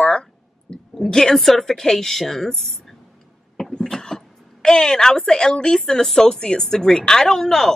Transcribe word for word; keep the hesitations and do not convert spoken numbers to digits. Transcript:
getting certifications. And I would say at least an associate's degree. I don't know.